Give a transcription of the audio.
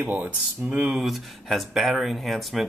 It's smooth, has battery enhancement.